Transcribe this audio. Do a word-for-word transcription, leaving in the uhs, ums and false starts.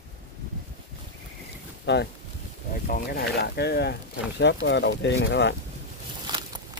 Rồi, rồi còn cái này là cái thùng xốp đầu tiên này các bạn.